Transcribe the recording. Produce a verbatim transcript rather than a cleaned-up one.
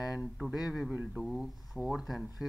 And today we will do fourth and fifth.